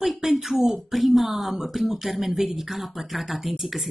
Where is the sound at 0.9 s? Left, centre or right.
Centre.